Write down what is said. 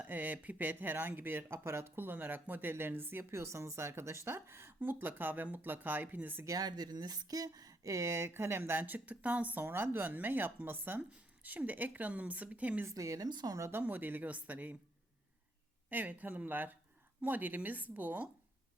Pipet, herhangi bir aparat kullanarak modellerinizi yapıyorsanız arkadaşlar mutlaka ve mutlaka ipinizi gerdiriniz ki kalemden çıktıktan sonra dönme yapmasın. Şimdi ekranımızı bir temizleyelim, sonra da modeli göstereyim. Evet hanımlar, modelimiz bu.